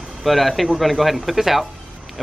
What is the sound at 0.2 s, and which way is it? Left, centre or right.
Speech, centre.